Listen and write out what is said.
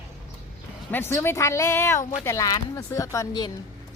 มันซื้อไม่ทันแล้วมัวแต่หลานมาซื้อเอาตอนเย็น